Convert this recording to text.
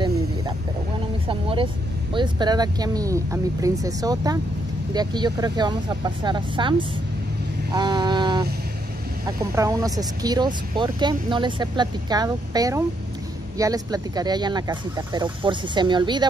De mi vida. Pero bueno, mis amores, voy a esperar aquí a mi princesota. De aquí yo creo que vamos a pasar a Sam's a comprar unos Skittles, porque no les he platicado, pero ya les platicaré allá en la casita. Pero por si se me olvida.